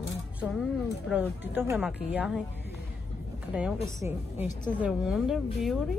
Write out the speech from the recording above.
Son productitos de maquillaje. Creo que sí. Este es de Wonder Beauty.